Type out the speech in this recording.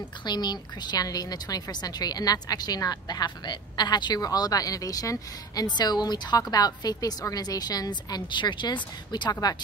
Claiming Christianity in the 21st century, and that's actually not the half of it. At Hatchery, we're all about innovation, and so when we talk about faith-based organizations and churches, we talk about